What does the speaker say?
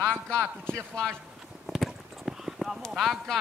Tanca, tu ce faci, bă? Tanca!